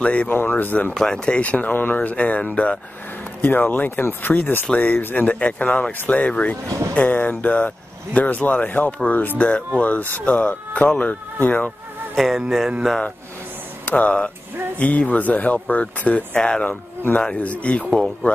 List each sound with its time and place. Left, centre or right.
0.0 s speech: left
0.3 s speech: left
0.9 s speech: centre
3.3 s speech: left
12.4 s music: centre
13.8 s speech: left